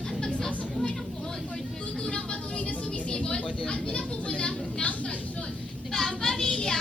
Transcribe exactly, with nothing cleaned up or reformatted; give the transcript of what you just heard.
At pagsasabuhay ng Bohol, kulturang patuloy na sumisibol at pinapupula ng tradisyon. Pampamilya!